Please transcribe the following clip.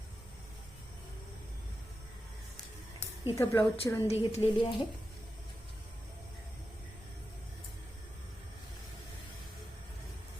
इथं ब्लाऊजची रुंदी घेतलेली आहे.